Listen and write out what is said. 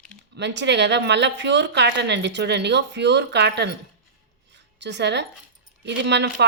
మంచిదే కదా. మళ్ళీ ప్యూర్ కాటన్ అండి. చూడండి, ఇగో ప్యూర్ కాటన్ చూసారా. ఇది మనం.